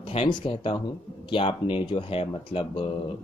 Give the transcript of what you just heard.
Thanks कहता हूँ कि आपने जो है मतलब।